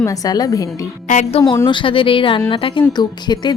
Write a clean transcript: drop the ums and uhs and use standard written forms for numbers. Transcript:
মশালা ভেন্ডি। একদম অন্য স্বাদের এই রান্নাটা কিন্তু খেতে